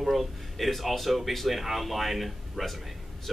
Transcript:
World. It is also basically an online resume. So.